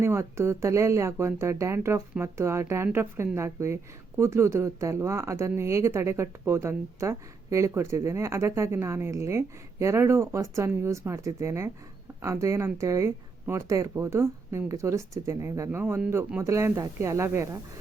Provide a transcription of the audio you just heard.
ಇವತ್ತು ತಲೆಯಲ್ಲಿ ಆಗುವಂಥ ಡ್ಯಾಂಡ್ರಫ್ ಮತ್ತು ಆ ಡ್ಯಾಂಡ್ರಫ್ನಿಂದಾಗಿ ಕೂದಲು ಉದುರುತ್ತೆ ಅಲ್ವಾ, ಅದನ್ನು ಹೇಗೆ ತಡೆಗಟ್ಟಬೋದು ಅಂತ ಹೇಳಿಕೊಡ್ತಿದ್ದೇನೆ. ಅದಕ್ಕಾಗಿ ನಾನಿಲ್ಲಿ ಎರಡು ವಸ್ತುವನ್ನು ಯೂಸ್ ಮಾಡ್ತಿದ್ದೇನೆ. ಅದೇನಂತೇಳಿ ನೋಡ್ತಾ ಇರ್ಬೋದು, ನಿಮಗೆ ತೋರಿಸ್ತಿದ್ದೇನೆ ಇದನ್ನು. ಒಂದು ಮೊದಲನೇದಾಗಿ ಅಲೋವೆರಾ.